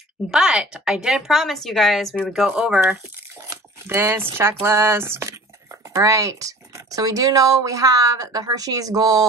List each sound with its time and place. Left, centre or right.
0.3 s a woman's voice: centre
3.8 s speech: right
5.9 s speech: right